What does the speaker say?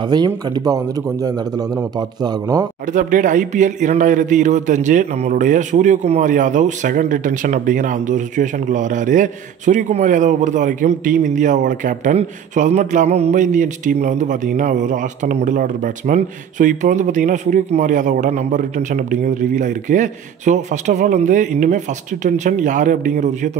அதையும் கண்டிப்பாக வந்துட்டு கொஞ்சம் இந்த இடத்துல வந்து நம்ம பார்த்து தான் ஆகணும். அடுத்த அப்டேட், IPL 2025 நம்மளுடைய சூரியகுமார் யாதவ் செகண்ட் ரிட்டன்ஷன் அப்படிங்கிற அந்த ஒரு சுச்சுவேஷனுக்குள்ள வராரு. சூரியகுமார் யாதவை பொறுத்த வரைக்கும் டீம் இந்தியாவோட கேப்டன். ஸோ அது மட்டும் இல்லாமல் மும்பை இந்தியன்ஸ் டீமில் வந்து பார்த்தீங்கன்னா அவர் ஒரு ஆஸ்தான middle order batsman. So இப்போ வந்து பார்த்தீங்கன்னா சூரியகுமார் யாதவோட நம்பர் ரிட்டன்ஷன் அப்படிங்கிறது ரிவீல் ஆயிருக்கு. So first of all வந்து இன்னுமே ஃபஸ்ட் ரிட்டன்ஷன் யார் அப்படிங்கிற ஒரு விஷயத்தை